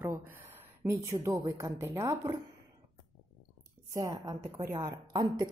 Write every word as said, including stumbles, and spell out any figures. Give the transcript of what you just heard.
Про мій чудовий канделябр. Це антикваріар,